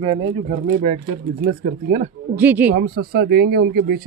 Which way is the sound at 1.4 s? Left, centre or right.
Right.